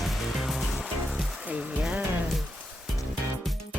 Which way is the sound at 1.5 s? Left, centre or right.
Centre.